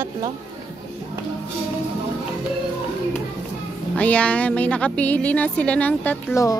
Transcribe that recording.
Tatlo. Ayan, may nakapili na sila ng tatlo.